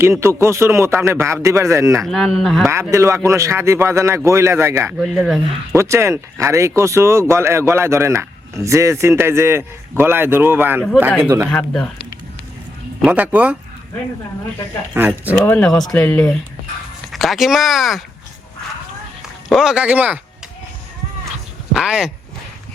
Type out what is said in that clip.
কিন্তু কচুর মতো আপনি ভাব দিবার যান না। না না না, ভাব দিলে কোনো স্বাদই পাওয়া যায় না, গইলা জায়গা। গইলে জায়গা। বুঝছেন? আর এই কচু গলায় ধরে না, যে চিন্তায় যে গলায় ধরবো বান তা কিন্তু না। হাফ দেওয়া। মনে থাকবো। আচ্ছা। লবণ দেখস লাইলে। কাকিমা, ও কাকিমা, আয়।